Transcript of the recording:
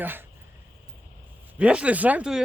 Wiesz, leżałem tu.